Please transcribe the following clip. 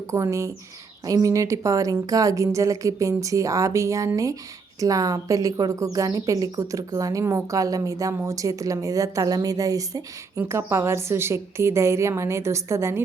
కొని immunity power ఇంకా ఆ గింజలకి పెంచి ఆ బియ్యాన్ని ఇట్లా పెళ్ళి కొడుకుకి కానీ పెళ్ళి కూతురుకు కానీ మోకాళ్ళ మీద, మోచేతుల మీద, తల మీద వేస్తే ఇంకా పవర్స్, శక్తి, ధైర్యం అనేది వస్తుందని.